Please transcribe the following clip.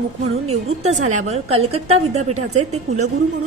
म्हणून निवृत्त झाल्यावर कलकत्ता विद्यापीठाचे ते कुलगुरू म्हणून.